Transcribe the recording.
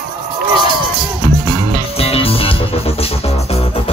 (no speech)